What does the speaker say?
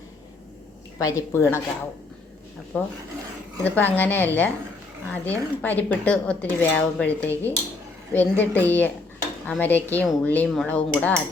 പരിപ്പ് കണക്കാവും. അപ്പോൾ ഇതിപ്പോൾ അങ്ങനെയല്ല, ആദ്യം പരിപ്പിട്ട് ഒത്തിരി വേവുമ്പോഴത്തേക്ക് വെന്തിട്ട് ഈ അമരക്കയും ഉള്ളിയും മുളകും കൂടെ.